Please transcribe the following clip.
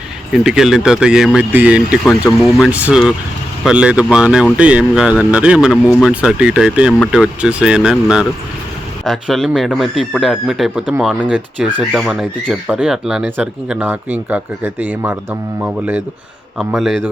ఇంటికి వెళ్ళిన తర్వాత ఏమైద్ది ఏంటి, కొంచెం మూమెంట్స్ పర్లేదు బాగానే ఉంటే ఏం కాదన్నారు. ఏమైనా మూమెంట్స్ అటు ఇటు అయితే ఎమ్మటే వచ్చేసేయని అన్నారు. యాక్చువల్లీ మేడం అయితే ఇప్పుడే అడ్మిట్ అయిపోతే మార్నింగ్ అయితే చేసేద్దామని అయితే చెప్పారు. అట్లా అనేసరికి ఇంకా నాకు ఇంకా అక్కకైతే ఏం అర్థం అవ్వలేదు, అమ్మ లేదు.